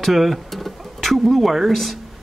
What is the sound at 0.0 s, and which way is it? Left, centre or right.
Speech, centre.